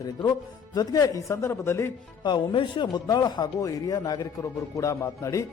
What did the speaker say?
ಇದ್ದರು. ಜೊತೆಗೆ ಈ ಸಂದರ್ಭದಲ್ಲಿ ಉಮೇಶ್ ಮುದ್ನಾಳ್ ಹಾಗೂ ಹಿರಿಯ ನಾಗರಿಕರೊಬ್ಬರು ಕೂಡ ಮಾತನಾಡಿ.